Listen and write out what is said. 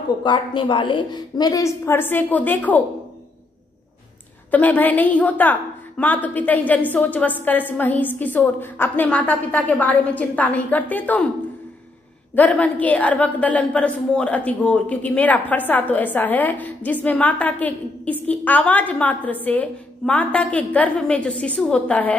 को काटने वाले मेरे इस फरसे को देखो, तुम्हें भय नहीं होता। मातु पिता ही जन सोच वस करस महीस किशोर, अपने माता पिता के बारे में चिंता नहीं करते तुम। गर्भन के अर्भक दलन परस मोर अति घोर, क्योंकि मेरा फरसा तो ऐसा है जिसमें माता के इसकी आवाज मात्र से माता के गर्भ में जो शिशु होता है।